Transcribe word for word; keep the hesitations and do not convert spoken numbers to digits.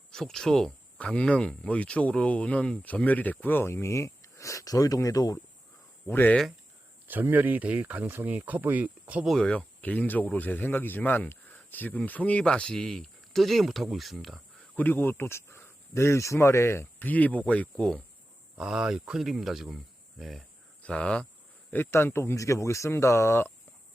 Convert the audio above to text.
속초, 강릉 뭐 이쪽으로는 전멸이 됐고요. 이미 저희 동네도 올해 전멸이 될 가능성이 커, 보이, 커 보여요. 개인적으로 제 생각이지만 지금 송이밭이 뜨지 못하고 있습니다. 그리고 또 주- 내일 주말에 비 예보가 있고, 아, 큰일입니다 지금. 네. 자, 일단 또 움직여 보겠습니다.